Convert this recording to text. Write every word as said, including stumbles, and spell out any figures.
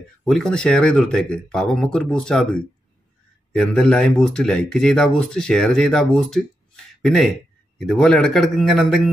ഓലിക്കൊന്ന് share ചെയ്ത് കൊടുത്തേക്ക്. പാവം നമുക്കൊരു ബൂസ്റ്റാ അത്. എന്തെല്ലാം ബൂസ്റ്റ്, ലൈക്ക് ചെയ്താ ബൂസ്റ്റ്, ഷെയർ ചെയ്താ ബൂസ്റ്റ്. പിന്നെ ഇതുപോലെ ഇടക്കിടക്ക് ഇങ്ങനെ എന്തെങ്കിലും.